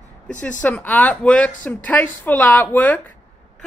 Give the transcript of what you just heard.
This is some artwork, some tasteful artwork.